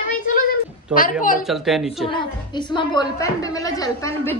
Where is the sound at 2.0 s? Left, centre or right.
Centre.